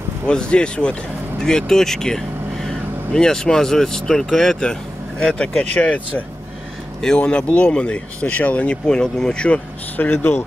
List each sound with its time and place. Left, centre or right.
0.3 s speech: centre